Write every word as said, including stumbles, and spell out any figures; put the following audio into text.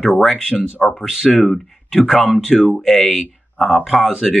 directions are pursued to come to a uh, positive.